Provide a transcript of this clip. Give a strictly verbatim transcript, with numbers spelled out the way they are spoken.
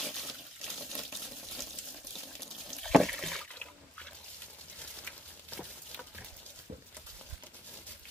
(no speech)